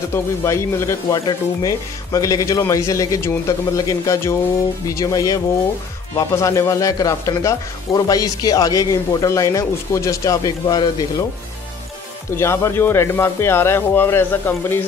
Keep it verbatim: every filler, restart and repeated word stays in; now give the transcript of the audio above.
तो कि भाई मतलब कि क्वार्टर टू में मतलब लेके चलो मई से लेके जून तक मतलब कि इनका जो B G M I है वो वापस आने वाला है क्राफ्टन का। और भाई इसके आगे एक इंपॉर्टेंट लाइन है, उसको जस्ट आप एक बार देख लो। तो जहाँ पर जो रेड मार्क पे आ रहा है हो और ऐसा कंपनी।